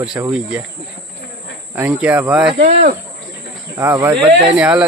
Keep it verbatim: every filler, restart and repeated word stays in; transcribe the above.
છે, હુઈ ગયા. અહીં ક્યાં ભાઈ? હા ભાઈ, બધાની હાલત.